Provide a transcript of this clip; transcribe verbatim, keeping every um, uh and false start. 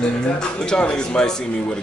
But y'all niggas might see me with a